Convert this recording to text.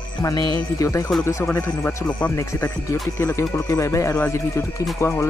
মানে ভিডিঅ'টা শেষলৈকে চোৱাৰ কাৰণে ধন্যবাদ। চ' লগ পাম নেক্সট এটা ভিডিঅ', তেতিয়ালৈকে সকলোকে বাই বাই। আৰু আজিৰ ভিডিঅ'টো কেনেকুৱা হ'ল?